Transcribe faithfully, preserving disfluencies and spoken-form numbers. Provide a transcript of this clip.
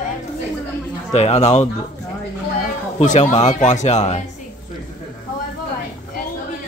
对啊，然后互相把它刮下来。